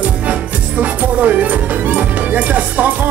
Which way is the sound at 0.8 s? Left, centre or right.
Right.